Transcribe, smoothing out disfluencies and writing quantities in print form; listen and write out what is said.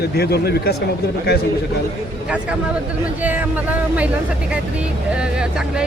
ध्येय धोरण, विकास कामाबद्दल आपण काय सांगू शकाल? विकास कामाबद्दल म्हणजे आम्हाला महिलांसाठी काहीतरी चांगल्या.